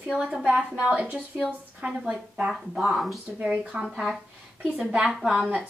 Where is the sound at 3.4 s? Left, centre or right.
Centre.